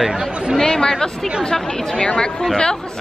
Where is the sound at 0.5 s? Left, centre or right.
Centre.